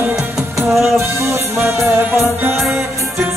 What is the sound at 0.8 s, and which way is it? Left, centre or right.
Music, right.